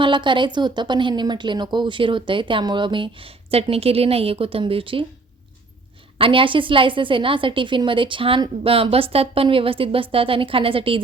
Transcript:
मला करायचं होतं, पण ह्यांनी म्हटले नको, उशीर होतं आहे, त्यामुळं मी चटणी केली नाही आहे कोथिंबीरची. आणि अशी स्लायसेस आहे ना, असं टिफिनमध्ये छान बसतात पण, व्यवस्थित बसतात आणि खाण्यासाठी.